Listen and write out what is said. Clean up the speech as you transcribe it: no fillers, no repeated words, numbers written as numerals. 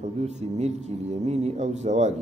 حدوث ملك اليمين أو زواله.